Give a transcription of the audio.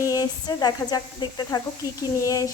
নিয়ে এসছে, দেখা যাক, দেখতে থাকো কি কি নিয়ে।